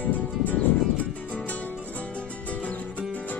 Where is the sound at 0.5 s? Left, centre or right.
Left.